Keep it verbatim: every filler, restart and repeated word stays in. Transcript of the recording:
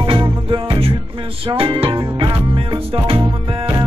Woman, don't treat me so mean. I'm in a storm and then.